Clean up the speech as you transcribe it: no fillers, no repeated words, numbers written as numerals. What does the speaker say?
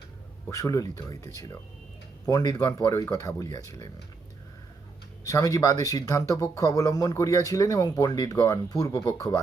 ও সুললিত হইতেছিল। পণ্ডিতগণ পরে ওই কথা বলিয়াছিলেন। স্বামীজি বাদে সিদ্ধান্ত পক্ষ অবলম্বন করিয়াছিলেন এবং পণ্ডিতগণ পূর্বপক্ষ।